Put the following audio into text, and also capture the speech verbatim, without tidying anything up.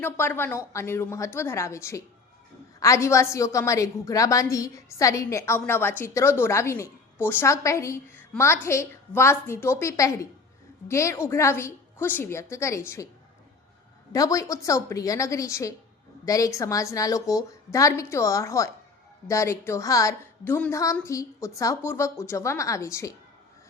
પર્વનો અનેરું મહત્વ ધરાવે છે. આદિવાસીઓ કમરે ઘૂઘરા બાંધી, શરીરને અવનવા ચિત્રો દોરાવીને પોશાક પહેરી, માથે વાંસની ટોપી પહેરી, ઘેર ઉઘરાવી ખુશી વ્યક્ત કરે છે. ડભોઈ ઉત્સવ પ્રિય નગરી છે. દરેક સમાજના લોકો ધાર્મિક તહેવાર હોય, દરેક તહેવાર ધૂમધામથી ઉત્સાહપૂર્વક ઉજવવામાં આવે છે.